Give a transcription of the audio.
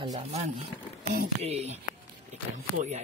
Halaman. Okay. Teka lang po.